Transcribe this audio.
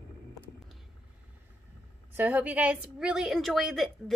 So I hope you guys really enjoyed